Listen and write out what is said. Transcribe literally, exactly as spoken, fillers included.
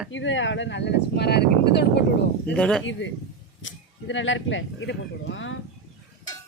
இது அவ்வளோ நல்ல சுமாரா இருக்கு. இந்த தோடு போட்டு விடுவோம். இந்த இது இது நல்லா இருக்குல்ல, இதை போட்டு விடுவோம்.